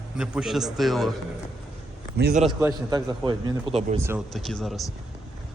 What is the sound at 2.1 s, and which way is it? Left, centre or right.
Speech, right.